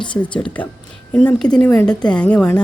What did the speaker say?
അരച്ച് വെച്ചെടുക്കാം. ഇനി നമുക്കിതിന് വേണ്ട തേങ്ങ വേണം.